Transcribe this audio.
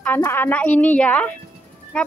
Anak-anak ini ya.